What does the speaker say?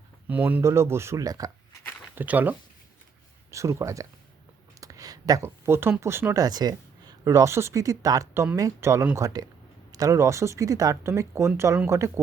মণ্ডল ও বসুর লেখা। তো চলো শুরু করা যাক। দেখো, প্রথম প্রশ্নটা আছে, রসস্ফীতির তারতম্যে চলন ঘটে। তাহলে রসস্ফীতি তারতম্যে কোন চলন ঘটে?